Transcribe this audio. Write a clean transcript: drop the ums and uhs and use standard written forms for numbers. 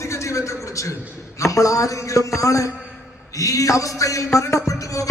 ജീവിതത്തെ കുറിച്ച് നമ്മൾ ആരെങ്കിലും നാളെ ഈ അവസ്ഥയിൽ മരണപ്പെട്ടു.